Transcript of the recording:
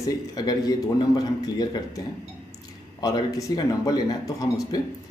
जैसे अगर ये दो नंबर हम क्लियर करते हैं और अगर किसी का नंबर लेना है तो हम उस पर।